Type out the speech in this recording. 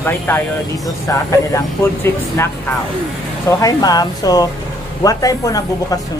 Bye tayo dito sa kanilang Foodtrip Snack House. So, hi ma'am. So, what time po nagbubukas yung